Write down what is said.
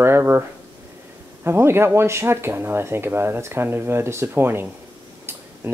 Forever. I've only got one shotgun now that I think about it. That's kind of disappointing. And